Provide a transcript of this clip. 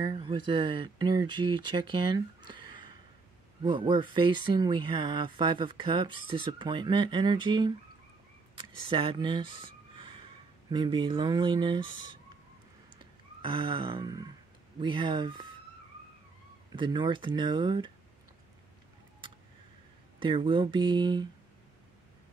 With an energy check-in. What we're facing, we have Five of Cups, disappointment energy, sadness, maybe loneliness. We have the North Node. There will be